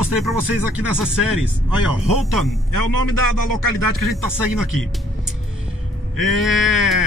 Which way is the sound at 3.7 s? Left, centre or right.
Left.